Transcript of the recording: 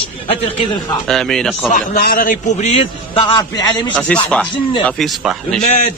Ad telqid lxir. Amin. Ṣṣbeḥ nhar-a ɣa ipubriyen, da Ṛebbi lɛalamin. Ad t-iṣfaḥ. Ad t-iṣfaḥ. Ma